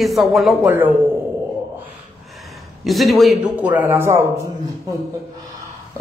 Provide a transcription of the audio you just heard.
It's a wolo wolo. You see the way you do Quran, that's how I do you.